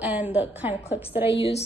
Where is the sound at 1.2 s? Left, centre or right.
Left.